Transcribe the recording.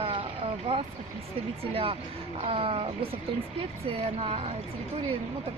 Вас, как представителя госавтоинспекции на территории, ну, так.